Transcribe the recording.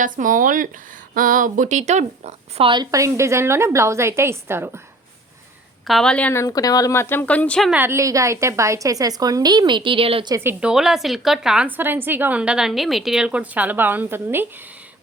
Small బుటీతో foil print డిజైన్లోనే blouse అయితే ఇస్తారు. కావాలి అని అనుకునే వాళ్ళు మాత్రం కొంచెం ఎర్లీగా అయితే బై చేసేసుకోండి. మెటీరియల్ వచ్చేసి డోలా సిల్క్, ట్రాన్స్పరెన్సీగా ఉండదండి. మెటీరియల్ కూడా చాలా బాగుంటుంది.